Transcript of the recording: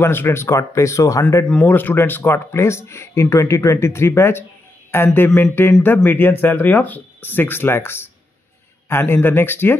Students got placed. So 100 more students got placed in 2023 batch, and they maintained the median salary of 6 lakhs. And in the next year,